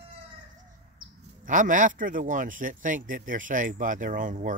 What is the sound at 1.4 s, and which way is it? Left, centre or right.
Speech, right.